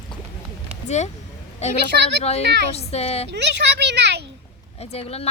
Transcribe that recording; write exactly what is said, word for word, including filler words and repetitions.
যে এগুলো করে ড্রয়িং করছে। সবই নাই। এই যে এগুলো।